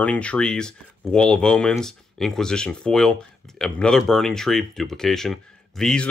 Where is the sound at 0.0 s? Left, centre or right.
Centre.